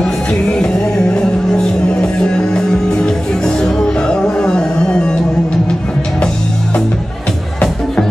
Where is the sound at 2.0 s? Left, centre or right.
Centre.